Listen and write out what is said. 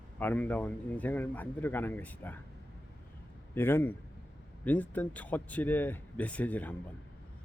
아름다운 인생을 만들어가는 것이다. 이런 윈스턴 처칠의 메시지를 한번.